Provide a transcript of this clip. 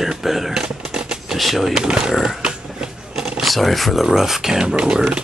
Better to show you her. Sorry for the rough camera work.